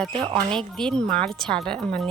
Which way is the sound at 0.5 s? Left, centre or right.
Centre.